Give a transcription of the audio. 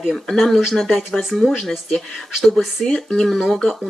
Нам нужно дать возможности, чтобы сыр немного у